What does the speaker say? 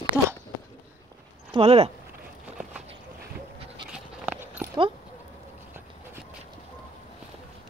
Toma. Toma, Lola. Toma.